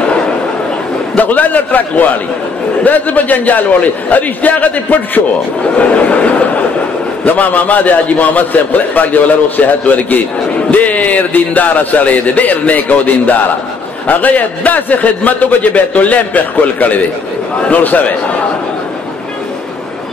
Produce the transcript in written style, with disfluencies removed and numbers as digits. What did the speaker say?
د خدای نه ټرک غواړي، دا څه په جنجال وړي، رښتیا هغه دې پټ شو. زما ماما دی حاجي محمد صاحب، خدای پاک دې ورله روغ صحت ورکړي، ډېر دینداره سړی دی، ډېر نیک او دینداره. هغه یې داسې خدمت وکړ چې بیت الله یې پرې ښکل کړی دی. نور څه وایې؟